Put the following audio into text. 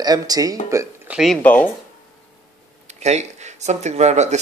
Empty but clean bowl. Okay, something around about this